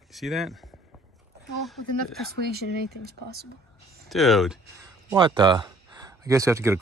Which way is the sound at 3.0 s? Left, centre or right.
Right.